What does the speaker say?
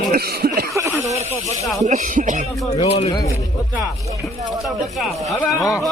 50, 50.